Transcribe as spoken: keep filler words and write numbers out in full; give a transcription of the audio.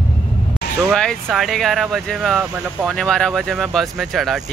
तो गाइस साढ़े ग्यारह बजे मैं, मतलब पौने बारह बजे मैं बस में चढ़ा।